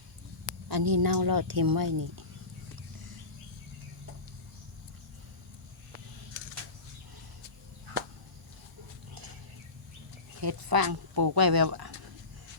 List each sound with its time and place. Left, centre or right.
0.7 s speech: right
10.4 s speech: right